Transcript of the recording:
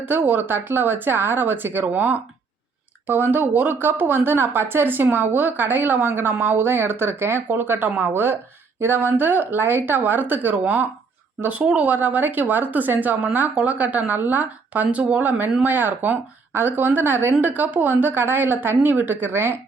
எடுத்து ஒரு தட்டில் வச்சு ஆற வச்சுக்கிருவோம். இப்போ வந்து ஒரு கப்பு வந்து நான் பச்சரிசி மாவு, கடையில் வாங்கின மாவு தான் எடுத்திருக்கேன், கொழுக்கட்டை மாவு. இதை வந்து லைட்டாக வறுத்துக்கிருவோம். இந்த சூடு வர்ற வரைக்கும் வறுத்து செஞ்சோம்னா கொழுக்கட்டை நல்லா பஞ்சு போல் மென்மையாக இருக்கும். அதுக்கு வந்து நான் 2 கப்பு வந்து கடாயில் தண்ணி விட்டுக்கிறேன்.